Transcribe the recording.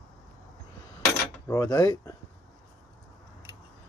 Rod out.